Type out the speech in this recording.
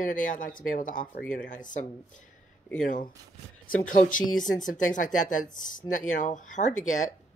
I'd like to be able to offer you guys some, you know, some coachees and some things like that that's not, you know, hard to get.